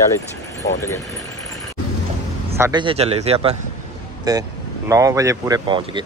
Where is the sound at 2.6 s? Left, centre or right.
Centre.